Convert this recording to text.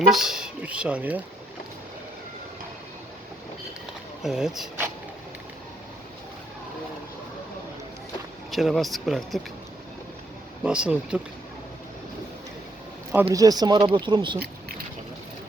3 saniye. Evet. Bir kere bastık bıraktık. Basılı tuttuk. Abi rica etsem arabada oturur musun?